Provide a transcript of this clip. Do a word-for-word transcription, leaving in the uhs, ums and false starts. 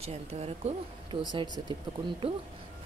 వచ్చేంత వరకు two sides తిప్పుకుంటూ.